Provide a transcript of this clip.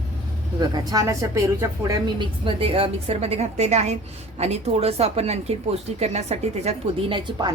हे बघा, छान अशा पेरूच्या फोड्या मी मिक्सरमध्ये घातलेल्या आहेत आणि थोडंसं आपण आणखी पौष्टिक करण्यासाठी त्याच्यात पुदिन्याची पानं.